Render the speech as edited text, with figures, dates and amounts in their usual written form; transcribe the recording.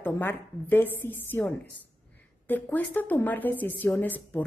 Tomar decisiones. ¿Te cuesta tomar decisiones por